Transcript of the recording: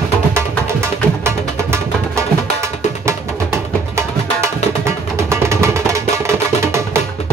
(no speech)